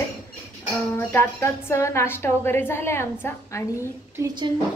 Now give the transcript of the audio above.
तर आत्ताच नाश्ता वगैरे झाला आहे आमचा आणि किचन.